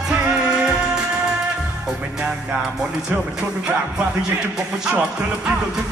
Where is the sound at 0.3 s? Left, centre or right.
Centre.